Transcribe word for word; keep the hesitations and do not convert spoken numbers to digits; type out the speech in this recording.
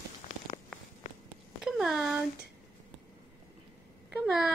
Come out. Come out.